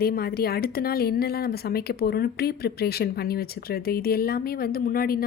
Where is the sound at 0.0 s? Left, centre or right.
Left.